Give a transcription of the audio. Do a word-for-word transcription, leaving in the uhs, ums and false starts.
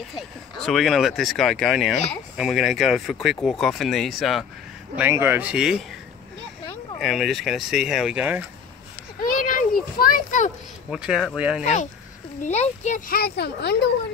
So we're going to let this guy go now, Yes. And we're going to go for a quick walk off in these uh, mangroves here. Yep, mangroves. And we're just going to see how we go. We're going to find some. Watch out, Leo, now. Hey, let's just have some underwater.